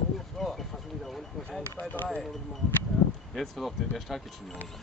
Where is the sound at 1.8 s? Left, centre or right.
Left.